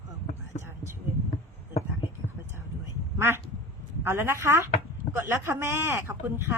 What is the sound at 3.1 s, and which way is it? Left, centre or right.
Cat, right.